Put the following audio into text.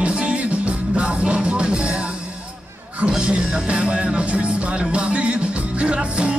Давно твоє. Хоч і для тебе навчусь малювати красу.